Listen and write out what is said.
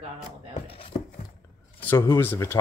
Got all about it. So who was the photographer?